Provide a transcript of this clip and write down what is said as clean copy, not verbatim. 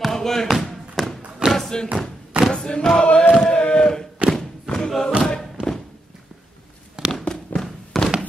My way, pressing, pressing my way to the light.